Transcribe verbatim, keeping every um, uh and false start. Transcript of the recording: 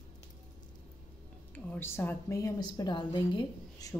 और साथ में ही हम इस पर डाल देंगे।